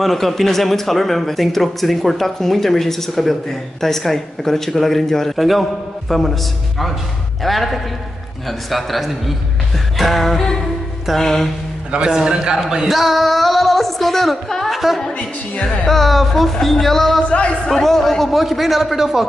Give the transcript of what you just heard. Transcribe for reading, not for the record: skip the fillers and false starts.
Mano, Campinas é muito calor mesmo, velho. Você tem que cortar com muita emergência o seu cabelo. Tem. Tá, Sky, agora chegou lá a grande hora. Frangão, vamos. Aonde? Ela tá aqui. Ela está atrás de mim. Tá. Ela vai se trancar no banheiro. Ah, olha lá, ela se escondendo. Bonitinha, né? Ah, fofinha, olha lá. Sai, sai, O bom é que bem nela perdeu o foco.